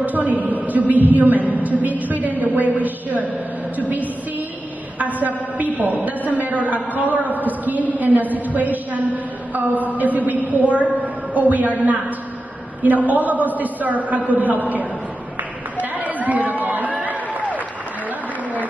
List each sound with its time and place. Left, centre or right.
0.0 s a woman's voice: right
4.9 s a man's voice: right
15.8 s chatter: right